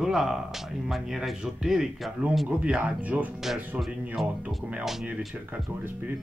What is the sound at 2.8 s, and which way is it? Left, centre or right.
Speech, right.